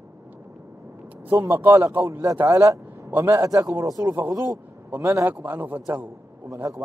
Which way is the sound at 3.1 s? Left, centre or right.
Right.